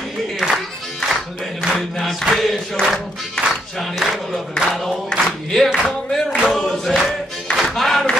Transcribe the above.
Let the midnight special shine ever loving light on me. Here come little Rosie.